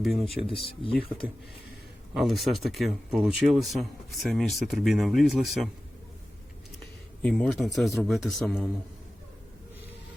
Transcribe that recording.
Чи десь їхати. Але все ж таки вийшло. В це місце турбіна влізлася. І можна це зробити самому.